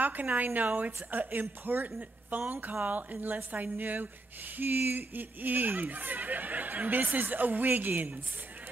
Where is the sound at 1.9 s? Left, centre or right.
Right.